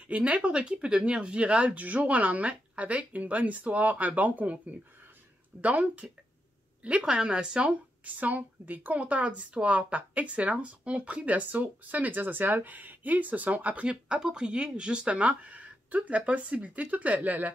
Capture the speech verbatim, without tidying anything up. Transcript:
Et n'importe qui peut devenir viral du jour au lendemain avec une bonne histoire, un bon contenu. Donc, les Premières Nations, qui sont des conteurs d'histoire par excellence, ont pris d'assaut ce média social et se sont appropriés justement toute la possibilité, toute la, la, la,